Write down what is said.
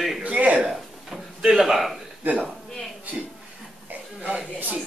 Chi era? Della Valle. Della Valle, sì. Sì.